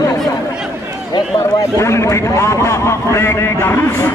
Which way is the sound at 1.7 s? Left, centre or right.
Left.